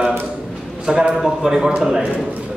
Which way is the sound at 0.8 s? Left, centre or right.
Centre.